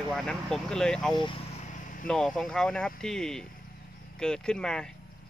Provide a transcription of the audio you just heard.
กว่านั้นผมก็เลยเอา หน่อของเขานะครับที่ เกิดขึ้นมา